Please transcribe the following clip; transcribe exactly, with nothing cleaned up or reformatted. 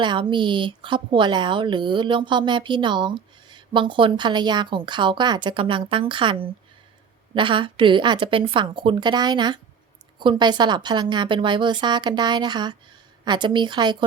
แล้วมีครอบครัวแล้ว หรือเรื่องพ่อแม่พี่น้อง บางคนภรรยาของเขาก็อาจจะกำลังตั้งครรภ์ นะคะ หรืออาจจะเป็นฝั่งคุณก็ได้นะ คุณไปสลับพลังงานเป็น vice versa กันได้นะคะ อาจจะมีใครคน